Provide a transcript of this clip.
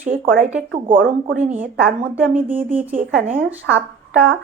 কড়াইটা একটু গরম করে নিয়ে তার মধ্যে আমি দিয়ে দিয়েছি এখানে 7টা।